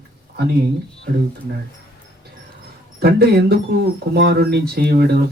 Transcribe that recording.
అని అడుగుతున్నాడు. తండ్రి ఎందుకు కుమారుణ్ణి చేయి?